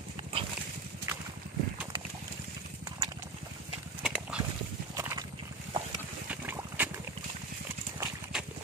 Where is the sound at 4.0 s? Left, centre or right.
Centre.